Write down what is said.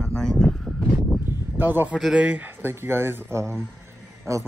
At night. That was all for today. Thank you guys. That was